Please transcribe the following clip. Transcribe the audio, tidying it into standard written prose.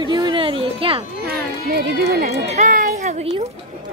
Video बना रही है क्या? हाँ। मेरी भी बना रही। Hi, how are you?